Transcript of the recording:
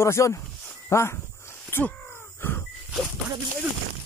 Orasyon. Ha? Hanapin mo, idol.